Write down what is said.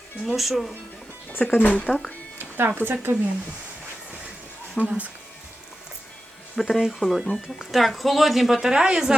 Тому що Це камін, так? Так, це камін. Будь ласка. Батареї холодні, так? Так, холодні батареї.